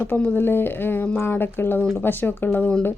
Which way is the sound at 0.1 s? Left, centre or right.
Left.